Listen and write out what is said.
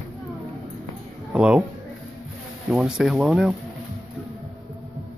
Hello? You want to say hello now?